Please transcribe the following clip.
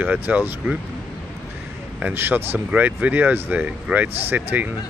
Hotels Group, and shot some great videos there. Great setting.